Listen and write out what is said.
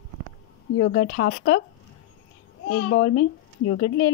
Yogurt half cup, एक bowl में yogurt ले।